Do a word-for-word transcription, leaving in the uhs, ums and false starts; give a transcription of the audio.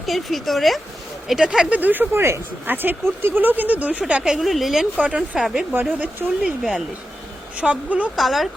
এর ভিতরে এটা থাকবে দুশো করে। আচ্ছা, এই কুর্তিগুলো কিন্তু দুশো টাকা। এগুলো linen cotton fabric, body হবে চল্লিশ বিয়াল্লিশ। সবগুলো কালার।